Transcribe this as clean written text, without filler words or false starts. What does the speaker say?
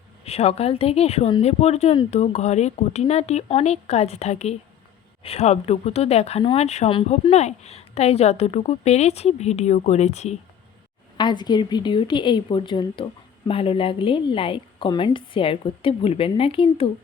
সকাল থেকে সন্ধে পর্যন্ত ঘরে খুঁটিনাটি অনেক কাজ থাকে, সবটুকু তো দেখানো আর সম্ভব নয়, তাই যতটুকু পেরেছি ভিডিও করেছি। আজকের ভিডিওটি এই পর্যন্ত। ভালো লাগলে like, comment, share করতে ভুলবেন না কিন্তু।